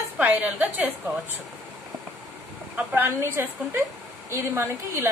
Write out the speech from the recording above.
స్పైరల్గా చేసుకోవచ్చు. అప్పుడు అన్నీ చేసుకుంటే ఇది మనకి ఇలా.